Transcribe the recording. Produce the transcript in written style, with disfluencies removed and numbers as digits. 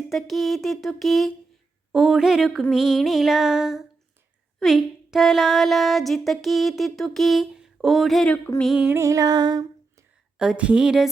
जितकी तितुकी ओढ रुक्मिणीला, विठ्ठलाला जितकी तितुकी ओढ रुक्मिणीला. अधीर.